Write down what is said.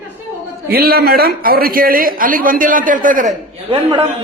ಇಲ್ಲ ಮೇಡಮ್, ಅವ್ರನ್ನ ಕೇಳಿ, ಅಲ್ಲಿಗೆ ಬಂದಿಲ್ಲ ಅಂತ ಹೇಳ್ತಾ ಇದ್ದಾರೆ. ಏನ್ ಮೇಡಮ್?